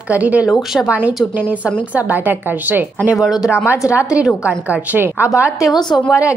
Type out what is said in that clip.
કરીને લોકસભાની ચૂંટણીની સમીક્ષા બેઠક કરશે અને વડોદરામાં જ રાત્રિ રોકાણ કરશે. આ બાદ તેઓ સોમવારે